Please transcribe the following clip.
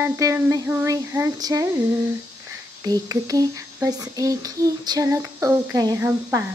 दिल में हुई हलचल, देख के बस एक ही झलक हो गए हम पागल।